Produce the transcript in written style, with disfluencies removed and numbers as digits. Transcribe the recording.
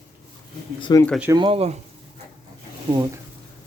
Свинка чимала. От.